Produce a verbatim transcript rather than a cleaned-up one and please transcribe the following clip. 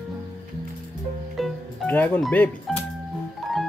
Dragon baby.